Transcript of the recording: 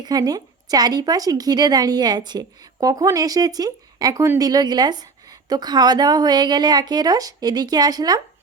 এখানে চারিপাশ ঘিরে দাঁড়িয়ে আছে। কখন এসেছি, এখন দিল গ্লাস। তো খাওয়া দাওয়া হয়ে গেলে আখের রস। এদিকে আসলাম।